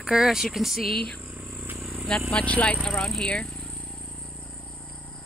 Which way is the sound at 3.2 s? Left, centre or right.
Left.